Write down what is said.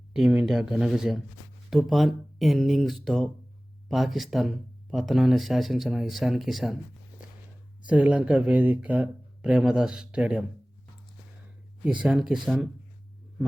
Team India ఘన విజయం. తుఫాన్ ఇన్నింగ్స్తో పాకిస్థాన్ పతనాన్ని శాసించిన ఇషాన్ కిషన్. శ్రీలంక వేదికగా ప్రేమదాస స్టేడియం. ఇషాన్ కిషన్.